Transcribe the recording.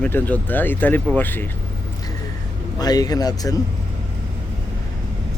Remittance যোদ্ধা, Italy প্রবাসী ভাই এখানে আছেন।